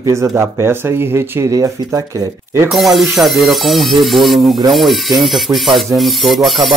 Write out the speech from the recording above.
Limpeza da peça e retirei a fita crepe. E com a lixadeira com um rebolo no grão 80, fui fazendo todo o acabamento.